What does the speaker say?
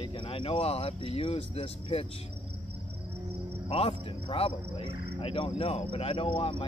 And I know I'll have to use this pitch often, probably. I don't know, but I don't want my